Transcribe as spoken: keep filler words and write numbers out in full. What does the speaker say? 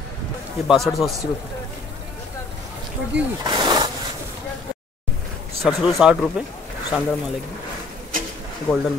ये बासठ सौ अस्सी रुपये, सड़सठ सौ साठ रुपये, शानदार माल एकदम गोल्डन।